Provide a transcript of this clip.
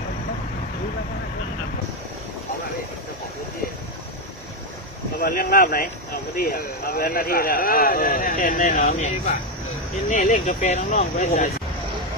เอาแบบนี้เจ้าของพื้นที่ เอามาเรื่องลาบไหนเอาไปที่เอาไปหน้าที่แล้ว แน่นอนเนี่ย นี่เรื่องกาแฟน้องๆไปใส่